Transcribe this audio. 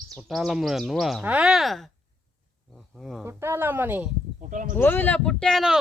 పుట్టాలమ్మ నువ్వా? పుట్టాలమ్మని భూమిలో పుట్టాను.